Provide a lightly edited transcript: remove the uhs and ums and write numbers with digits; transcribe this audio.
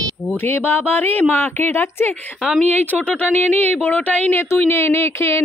ওরে বাবা রে, মাকে ডাকছে। আমি এই ছোটটা নিয়ে নি, এই বড়টাই নে, তুই নে নে খেয়ে।